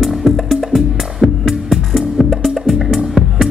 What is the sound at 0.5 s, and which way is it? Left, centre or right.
Music, centre.